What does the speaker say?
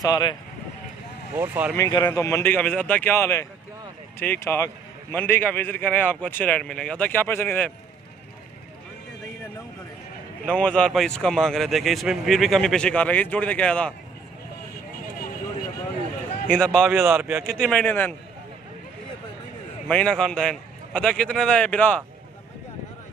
सारे और फार्मिंग करें तो मंडी का विजिट। अदा क्या हाल है? ठीक ठाक। मंडी का विजिट करें, आपको अच्छे रेट मिलेंगे। अदा क्या पैसे नहीं दे? 9,000 रुपये इसका मांग रहे। देखिए इसमें फिर भी कमी पेशी कर रहे हैं। इस जोड़ी ने क्या था? इंदा 22,000 रुपया। कितने महीने then? महीना खान then. अदा कितने का है बिरा?